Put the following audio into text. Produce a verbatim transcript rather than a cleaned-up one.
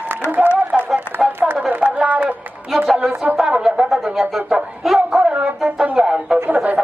L'ultima volta si è alzato per parlare, io già lo insultavo, mi ha guardato e mi ha detto: io ancora non ho detto niente. Io mi sono